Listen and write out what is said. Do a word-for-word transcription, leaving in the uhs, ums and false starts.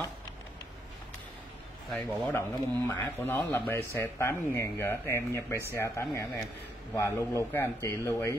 Đây, bộ báo động cái mã của nó là bê xê tám nghìn giê ét em nha, bê xê a tám nghìn ét em. Và luôn luôn các anh chị lưu ý.